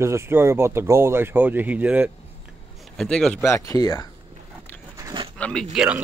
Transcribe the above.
There's a story about the gold I told you he did it. I think it was back here. Let me get on.